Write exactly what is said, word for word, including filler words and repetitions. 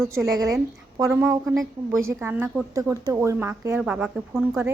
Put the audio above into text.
চলে গেলেন। পরমা ওখানে বসে কান্না করতে করতে ওই মাকে আর বাবাকে ফোন করে।